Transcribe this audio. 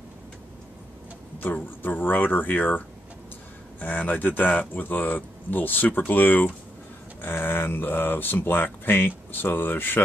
the rotor here, and I did that with a little super glue and some black paint so the